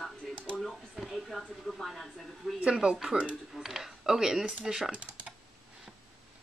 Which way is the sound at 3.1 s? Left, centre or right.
Right.